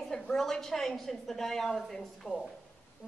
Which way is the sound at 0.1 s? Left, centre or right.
Centre.